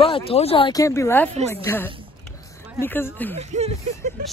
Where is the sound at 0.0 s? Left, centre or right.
Centre.